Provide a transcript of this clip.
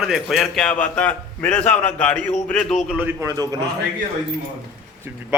دیکھو یار، کیا بات آ۔ میرے حساب نال گاڑی ہوؤ ویرے 2 کلو دی، 1.75 کلو۔ ہاں، ہیگی آ بائی جی مال۔